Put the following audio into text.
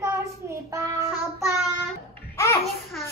告诉你吧。好吧。哎。你好。